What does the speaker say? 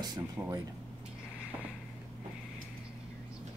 Employed.